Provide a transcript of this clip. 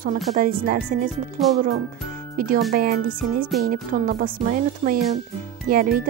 Sona kadar izlerseniz mutlu olurum. Videomu beğendiyseniz beğeni butonuna basmayı unutmayın. Diğer video.